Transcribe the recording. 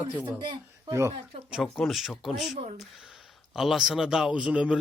Anlatıyorum Konuştum ben. Yok. Vallahi çok Çok konuş, çok konuş. Ayıp olur. Allah sana daha uzun ömür.